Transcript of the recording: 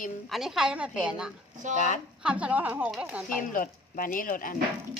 อันนี้ใครไม่เปลี่ยนอ่ะ กัด คำชะโนดทั้งหกเลย พิมพ์รถ บัดนี้รถอัน